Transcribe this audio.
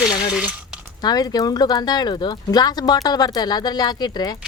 ಇಲ್ಲ ನೋಡಿ, ಇದು ನಾವಿದಕ್ಕೆ ಉಂಡ್ಲುಕ ಅಂತ ಹೇಳುದು. ಗ್ಲಾಸ್ ಬಾಟಲ್ ಬರ್ತಾ ಇಲ್ಲ, ಅದರಲ್ಲಿ ಹಾಕಿಟ್ರೆ.